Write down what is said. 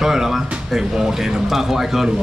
都有了吗？哎，5块200块爱考虑。